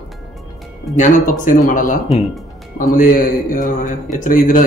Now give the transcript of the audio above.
ಜ್ಞಾನ ತಪಸ್ಸೇನು ಮಾಡಲ್ಲ. ಮಾಮೂಲಿ ಎಚ್ಚರ ಇದ್ರ.